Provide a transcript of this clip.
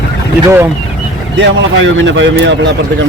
Di dom. Di amala payo mine payo mi apla parte.